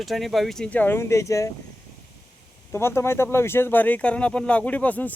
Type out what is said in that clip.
आणि 22 इंच अळवून द्यायचे आहे. तुम्हाला तर माहीत आपला विशेष भारी, कारण आपण लागवडीपासून.